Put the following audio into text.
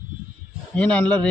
నేను అందులో.